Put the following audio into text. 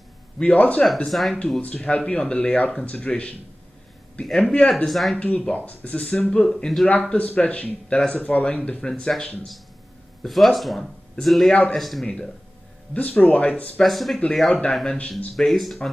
We also have design tools to help you on the layout consideration. The MBR Design Toolbox is a simple interactive spreadsheet that has the following different sections. The first one is a layout estimator. This provides specific layout dimensions based on